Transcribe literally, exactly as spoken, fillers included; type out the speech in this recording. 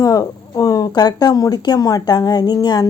கரெக்டாக முடிக்க மாட்டாங்க. நீங்கள்.